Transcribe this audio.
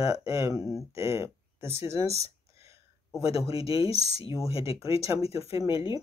The seasons, over the holidays, you had a great time with your family.